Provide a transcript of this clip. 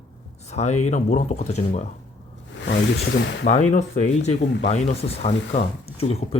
4a랑 뭐랑 똑같아지는 거야? 아, 이게 지금 마이너스 a제곱 마이너스 4니까 이쪽에 곱해.